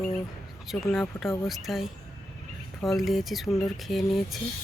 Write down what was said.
তো চোখ না ফোটা অবস্থায় ফল দিয়েছি, সুন্দর খেয়ে নিয়েছে।